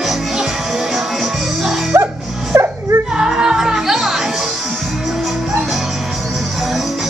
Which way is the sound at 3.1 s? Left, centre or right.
Centre.